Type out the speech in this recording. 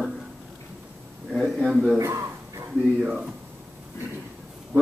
And the